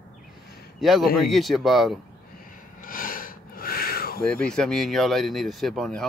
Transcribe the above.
Y'all go bring get you a bottle. But it be something you and your lady need to sip on at home.